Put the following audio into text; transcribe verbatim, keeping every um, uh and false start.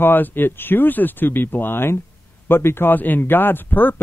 It chooses to be blind, but because in God's purpose.